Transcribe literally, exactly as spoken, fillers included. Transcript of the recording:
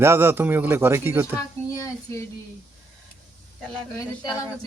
যাও যাও, তুমি ওগুলো ঘরে কি করতে? শাক নিয়ে আছে এডি। তেলা। ওই যে তেলা।